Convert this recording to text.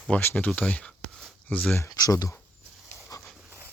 Właśnie tutaj z przodu.